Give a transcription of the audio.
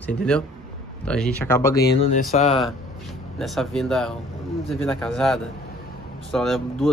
Você entendeu? Então a gente acaba ganhando nessa venda, vamos dizer, venda casada. Só leva duas.